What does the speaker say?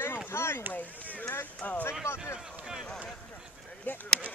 But anyway, that.